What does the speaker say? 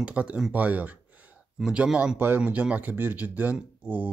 منطقة امباير. مجمع امباير مجمع كبير جدا.